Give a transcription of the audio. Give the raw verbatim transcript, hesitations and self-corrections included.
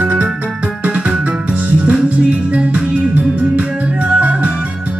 지단지단지 울려라.